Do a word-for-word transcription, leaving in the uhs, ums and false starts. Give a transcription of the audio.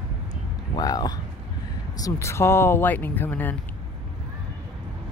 Wow. Some tall lightning coming in.